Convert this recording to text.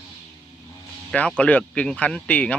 แต่เฮาก็เลือกกิ่งพันธุ์ตี้